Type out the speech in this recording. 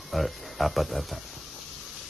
Or apat ata.